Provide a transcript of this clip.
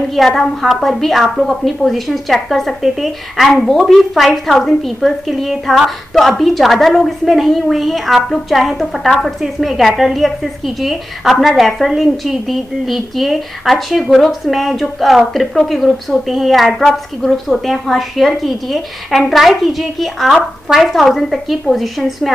किया था, वहाँ पर भी आप लोग अपनी पोजीशंस चेक कर सकते थे एंड वो भी 5000 पीपल्स के लिए था। तो अभी ज़्यादा लोग इसमें नहीं हुए हैं, आप लोग चाहें तो फटाफट से इसमें get early access कीजिए, अपना रेफरल लिंक लीजिए, अच्छे ग्रुप्स में जो क्रिप्टो के ग्रुप्स होते हैं या एयरड्रॉप्स के ग्रुप्स होते हैं वहाँ शेयर कीजिए एंड ट्राई कीजिए कि आप 5000 तक की पोजीशंस में।